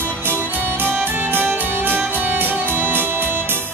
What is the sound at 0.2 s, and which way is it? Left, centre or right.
Music, right.